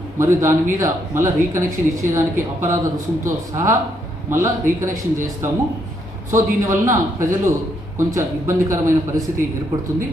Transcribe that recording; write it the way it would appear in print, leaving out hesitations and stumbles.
మరియు దాని మీద మళ్ళీ రీకనెక్షన్ ఇచ్చేదానికి అపరాధ రుసుముతో సహా మళ్ళీ రీకనెక్షన్ చేస్తాము. సో దీనివలన ప్రజలు కొంచెం ఇబ్బందికరమైన పరిస్థితి ఏర్పడుతుంది.